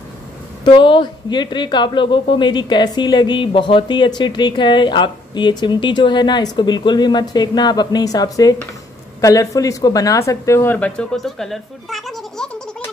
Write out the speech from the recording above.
तो ये ट्रिक आप लोगों को मेरी कैसी लगी? बहुत ही अच्छी ट्रिक है। आप ये चिमटी जो है ना, इसको बिल्कुल भी मत फेंकना, आप अपने हिसाब से कलरफुल इसको बना सकते हो और बच्चों को तो कलरफुल।